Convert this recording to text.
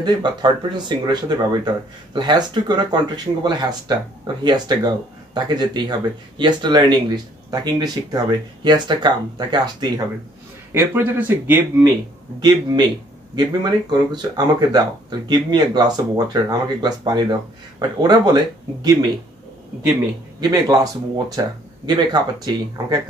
বা third person সিঙ্গুলারের সাথে ব্যবহৃত হয়। তাহলে হ্যাজ টু কে ওরা কন্ট্রাকশনকে বলে হ্যাজটা। He has to go, তাকে যেতেই হবে। He has to learn English, তাকে ইংলিশ শিখতে হবে। He has to come, তাকে আসতেই হবে। এরপরে যেটা হচ্ছে give me, give me, give me মানে কোনো কিছু আমাকে দাও। তাহলে give me a glass of water, আমাকে গ্লাস পানি দাও। বাট ওরা বলে gimme, gimme, give me a glass of water, give me cup of tea, আমাকে এক।